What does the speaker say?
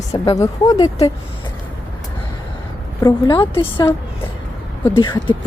Себе виходити, прогулятися, подихати.